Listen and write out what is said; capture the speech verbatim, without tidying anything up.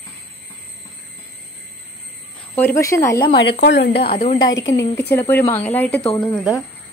ഒരുപക്ഷെ നല്ല മഴക്കോളുണ്ട്, അതുകൊണ്ടായിരിക്കും നിങ്ങൾക്ക് ചിലപ്പോൾ ഒരു മങ്ങലായിട്ട് തോന്നുന്നത്.